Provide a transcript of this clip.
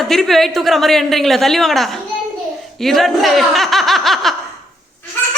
திருப்பி வெயிட் தூக்குற மாதிரி என்றீங்களே, தள்ளி வாங்கடா. 2.